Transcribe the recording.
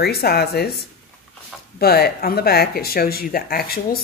Three sizes, but on the back it shows you the actual